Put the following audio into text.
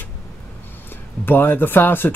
by the facet.